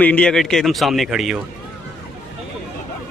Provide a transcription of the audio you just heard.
India gate के एकदम सामने खड़ी हो।